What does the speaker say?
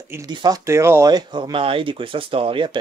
Il di fatto eroe ormai di questa storia.